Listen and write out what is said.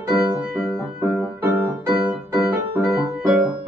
(no speech)